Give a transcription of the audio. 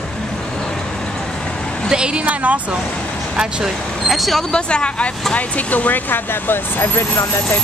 The 89 also, actually. Actually, all the buses I take to work have that bus. I've ridden on that type.